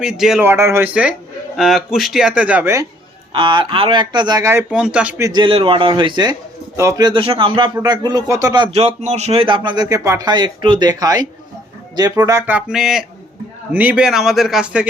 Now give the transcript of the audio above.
Piece jail order হয়েছে, কুষ্টিয়াতে যাবে। আর আরও একটা জায়গায় 50 পিস জেলের অর্ডার হয়েছে। তো প্রিয় দর্শক, আমরা প্রোডাক্টগুলো কতটা যত্ন সহিত আপনাদেরকে পাঠাই একটু দেখাই। যে প্রোডাক্ট আপনি নিবেন আমাদের কাছ থেকে।